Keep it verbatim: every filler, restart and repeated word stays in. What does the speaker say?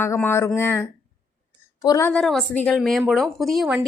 மாறுங்க. பொருளாதார வசதிகள் மேம்படும். புதிய வண்டி.